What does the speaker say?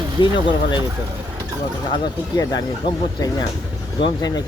দিনও করে ফেলাই যেত। তোমার কাছে হাজার কোটি দানি, সম্পদ চাই না, ধন চাই না।